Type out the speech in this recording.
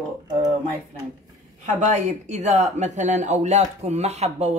My friend. حبايب، إذا مثلا أولادكم ما حبوا.